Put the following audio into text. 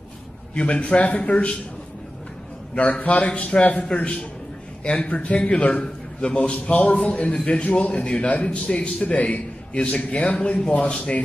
Human traffickers, narcotics traffickers, and in particular, the most powerful individual in the United States today is a gambling boss named